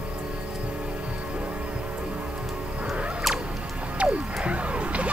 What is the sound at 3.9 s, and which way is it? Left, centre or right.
Music, right.